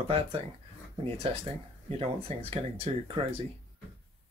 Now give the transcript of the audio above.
A bad thing when you're testing. You don't want things getting too crazy.